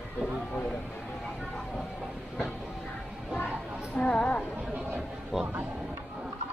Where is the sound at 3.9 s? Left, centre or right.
Left.